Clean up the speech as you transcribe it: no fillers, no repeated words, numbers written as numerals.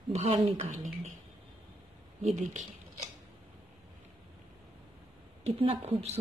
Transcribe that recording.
बाहर निकाल लेंगे। ये देखिए कितना खूबसूरत।